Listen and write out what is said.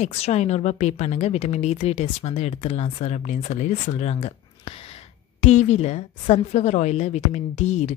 Extra 500 ரூபாய் பே பண்ணுங்கள், vitamin D3 test வந்து எடுத்துடலாம் சார் அப்படின்னு சொல்லிட்டு சொல்கிறாங்க. டிவியில் சன்ஃப்ளவர் ஆயிலில் விட்டமின் டி.